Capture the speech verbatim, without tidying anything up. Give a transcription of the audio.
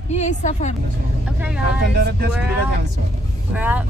ይሄ ሰፈር Okay guys, we're at, we're at.